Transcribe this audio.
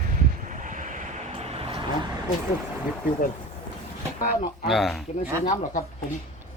นะโอ้โหบิดปิวไป เนาะ กินในสวยงามหรอครับผม